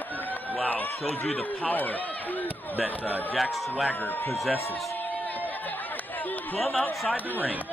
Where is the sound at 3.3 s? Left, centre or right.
Centre.